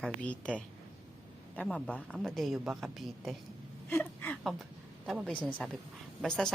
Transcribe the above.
Cavite. Tama ba? Amadeo ba Cavite? Tama ba yung sinasabi ko? Basta sa